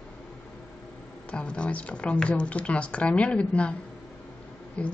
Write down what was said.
Так, давайте попробуем, где вот тут у нас карамель видна. И